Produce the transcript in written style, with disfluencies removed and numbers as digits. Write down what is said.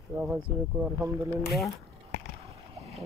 আলহামদুলিল্লাহ।